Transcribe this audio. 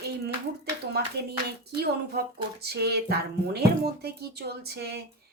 এই মুহূর্তে তোমাকে নিয়ে কি অনুভব করছে, তার মনের মধ্যে কি চলছে।